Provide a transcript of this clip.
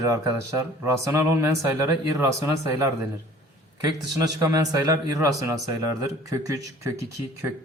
Arkadaşlar. Rasyonel olmayan sayılara irrasyonel sayılar denir. Kök dışına çıkamayan sayılar irrasyonel sayılardır. Kök 3, kök 2, kök